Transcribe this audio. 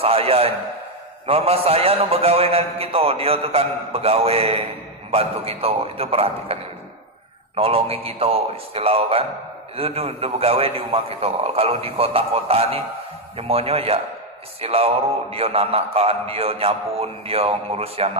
Saya ini. Nu hamba sahaya nu begawe ngan kito, dio tu kan begawe membantu kito, itu perhatikan itu. Nolongi kito istilah kan. Itu tu begawe di rumah kito. Kalau di kota-kota ni, jemonyo ya istilah ru dio nanakkan, dio nyabun, dio ngurusi anak.